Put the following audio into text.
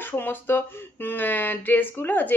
সমস্ত ড্রেসগুলো যে।